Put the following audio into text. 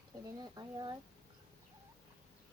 Kedinin ayağı.